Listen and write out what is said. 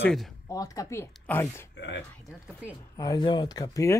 Ide. Od kapije. Ajde. Ajde od kapije. Ajde od kapije.